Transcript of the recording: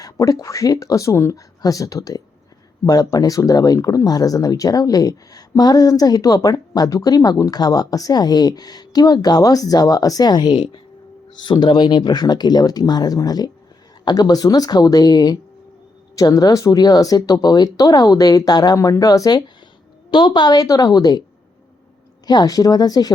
मोठे खुशीत असून हसत होते. बाळप्पाने सुंदराबाईंकडून महाराजांना विचारावले, महाराजांचा हेतू आपण माधुकरी मागून खावा असे आहे किंवा गावास जावा असे आहे? सुंदराबाईने प्रश्न केल्यावरती महाराज म्हणाले, अगं बसूनच खाऊ दे. चंद्र सूर्य असे तो पवे तो राहू दे, तारा मंडळ असे तो पावे तो राहू दे. हे आशीर्वादाचे.